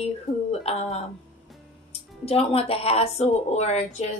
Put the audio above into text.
Who don't want the hassle or just